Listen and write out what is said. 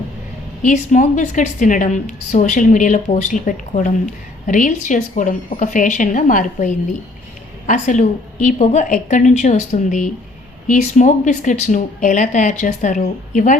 ఈ smoke biscuits తినడం, social మీడియాలో పోస్టులు పెట్టుకోవడం, రీల్స్ చేసుకోవడం ఒక ఫ్యాషన్గా మారిపోయింది. అసలు ఈ పొగ ఎక్కడి నుంచి వస్తుంది? ఈ స్మోక్ బిస్కెట్స్ను ఎలా తయారు చేస్తారో ఇవాళ.